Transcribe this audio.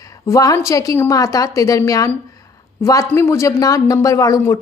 વાહન ચેકિંગમાં હતા. તે દરમિયાન બાતમી મુજબના નંબરવાળું મોટર